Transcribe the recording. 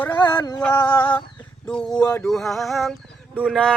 ราณว่า ดูวัวดูหาง ดูนา